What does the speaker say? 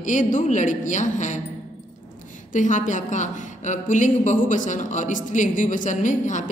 ये दो लड़कियां हैं। तो यहाँ पे आपका पुल्लिंग बहुवचन और स्त्रीलिंग द्विवचन में यहाँ पे।